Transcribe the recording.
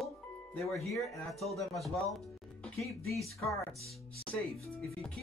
They were here, and I told them as well, keep these cards saved. If you keep